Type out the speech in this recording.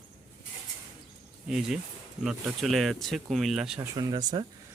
এই যে নটটা চলে যাচ্ছে কুমিল্লা শাসনগাছা।